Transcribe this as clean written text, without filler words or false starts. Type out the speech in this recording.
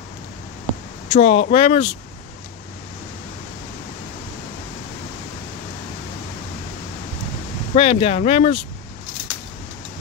Draw rammers. Ram down rammers.